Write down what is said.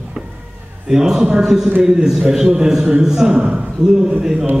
They also participated in special events during the summer. Little did they know.